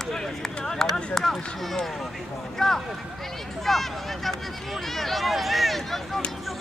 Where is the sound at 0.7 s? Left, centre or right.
Centre.